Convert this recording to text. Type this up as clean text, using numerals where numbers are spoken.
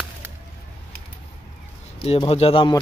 ये बहुत ज़्यादा मोटा।